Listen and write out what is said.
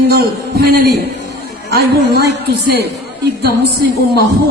Bengal. Finally, I would like to say, if the Muslim Ummah